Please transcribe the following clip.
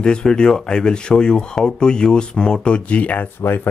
In this video I will show you how to use Moto G as Wi-Fi.